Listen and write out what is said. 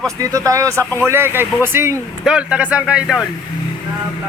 Tapos dito tayo sa panghuli kay Bossing. Dol, taga saan kayo, Dol?